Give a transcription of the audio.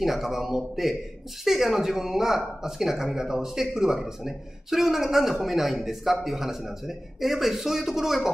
きなカバン持って、そして自分が好きな髪型をしてくるわけですよね。それをなんで褒めないんですかっていう話なんですよね。やっぱりそういうところをやっぱ